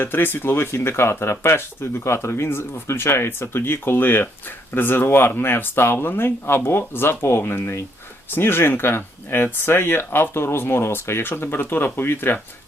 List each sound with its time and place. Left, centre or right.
0.0 s speech: left